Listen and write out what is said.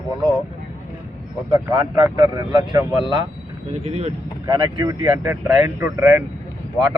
కొంత కాంట్రాక్టర్ నిర్లక్ష్యం వల్ల కనెక్టివిటీ అంటే drain to drain water.